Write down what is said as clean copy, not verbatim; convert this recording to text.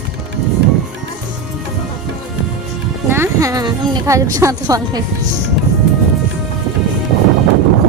না, হ্যাঁ, এমনি খাজুর সাথে ভালো।